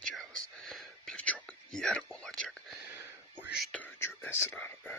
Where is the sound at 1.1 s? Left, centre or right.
Centre.